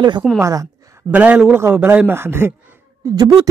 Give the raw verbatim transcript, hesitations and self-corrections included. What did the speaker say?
Waxay ku mamahdaan balaayo lagula qabo balaayo maahan. Jabuuti.